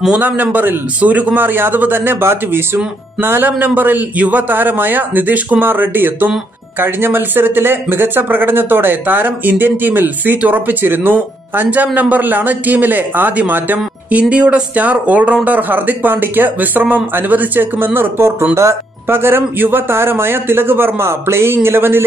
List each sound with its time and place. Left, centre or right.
0.2 s speech: right